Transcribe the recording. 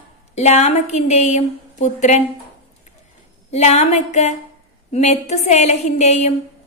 ലാമക്കിന്റെയും പുത്രൻ. ലാമെക്ക് മെത്തുസേലഹിന്റെയും.